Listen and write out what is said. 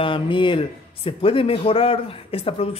Miel, ¿se puede mejorar esta producción?